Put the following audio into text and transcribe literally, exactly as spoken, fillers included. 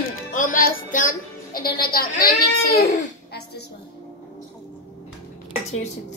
Almost done. And then I got ninety-two. That's this one. It's here.